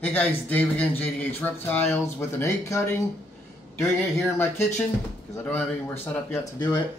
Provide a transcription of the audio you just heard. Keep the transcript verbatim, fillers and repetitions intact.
Hey guys, Dave again, J D H Reptiles with an egg cutting. Doing it here in my kitchen because I don't have anywhere set up yet to do it.